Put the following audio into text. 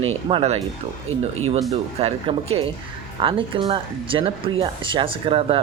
ಮಾಡಲಾಗಿತ್ತು. ಇನ್ನು ಈ ಒಂದು ಕಾರ್ಯಕ್ರಮಕ್ಕೆ ಆನೇಕಲ್ನ ಜನಪ್ರಿಯ ಶಾಸಕರಾದ.